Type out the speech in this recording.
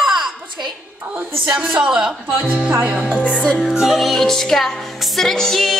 Počkej, teď si dám solo, jo? Pojď, Kájo. Od srdíčka k srdíčku.